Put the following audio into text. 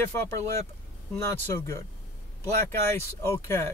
Stiff Upper Lip, not so good. Black Ice, okay.